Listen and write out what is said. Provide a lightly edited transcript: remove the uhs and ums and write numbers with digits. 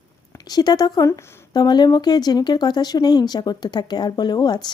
সীতা তখন তমালের মুখে ঝিনুকের কথা শুনে হিংসা করতে থাকে আর বলে, ও আচ্ছা।